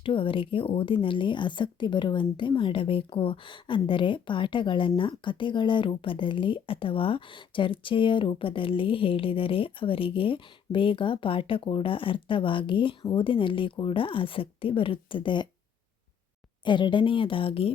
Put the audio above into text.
ಅವರಿಗೆ ಓದಿನಲ್ಲಿ ಆಸಕ್ತಿ ಬರುವಂತೆ ಮಾಡಬೇಕು. ಅಂದರೆ ಪಾಠಗಳನ್ನು ಕತೆಗಳ ರೂಪದಲ್ಲಿ ಅಥವಾ ಚರ್ಚೆಯ ರೂಪದಲ್ಲಿ ಹೇಳಿದರೆ ಅವರಿಗೆ ಬೇಗ ಪಾಠ ಕೂಡ ಅರ್ಥವಾಗಿ ಓದಿನಲ್ಲಿ ಕೂಡ ಆಸಕ್ತಿ ಬರುತ್ತದೆ. ಎರಡನೆಯದಾಗಿ.